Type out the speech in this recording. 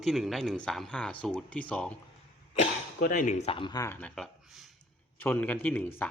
ที่ 1 ได้ 135 สูตรที่ 2 ก็ได้ 135 นะครับ ชนกันที่